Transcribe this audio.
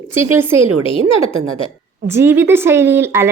ചികിത്സയിലൂടെയും നടത്തുന്നത്. ജീവിതശൈലിയിൽ.